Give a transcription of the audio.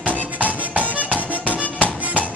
(no speech)